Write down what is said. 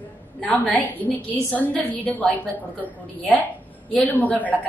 நாம இன்னைக்கு சொந்த வீடு வாய்ப்பை கொடுக்கக்கூடிய ஏழுமுக விளக்க.